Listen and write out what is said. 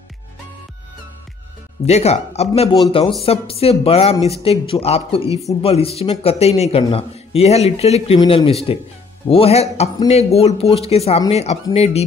देखा, अब मैं बोलता हूँ सबसे बड़ा मिस्टेक जो आपको ई फुटबॉल हिस्ट्री में कतई नहीं करना, यह है literally criminal mistake. वो है अपने गोल पोस्ट के सामने अपने।